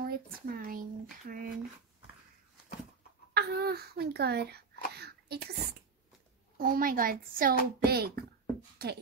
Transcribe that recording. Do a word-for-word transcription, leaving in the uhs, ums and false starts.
It's my turn. Oh my god. It just, oh my god, it's so big. Okay.